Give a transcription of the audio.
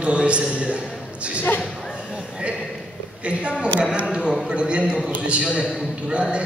De seriedad. Sí, sí. Estamos ganando o perdiendo posiciones culturales.